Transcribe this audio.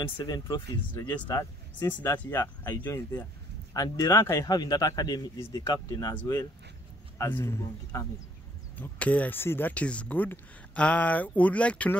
27 trophies registered. Since that year, I joined there. And the rank I have in that academy is the captain as well as Rubongi Ahmed. Okay, I see. That is good. I would like to know